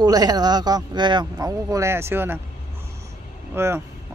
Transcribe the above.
Cô le rồi con, ghê không? Mẫu của cô le hồi xưa nè, ghê không?